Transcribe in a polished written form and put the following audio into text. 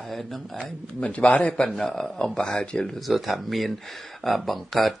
ហ្នឹងឯងមិនច្បាស់ទេ ប៉ុន្តែអ៊ំប្រហែលជាសួរថាមានបង្កើត។